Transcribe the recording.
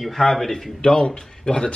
You have it. If you don't, you'll have to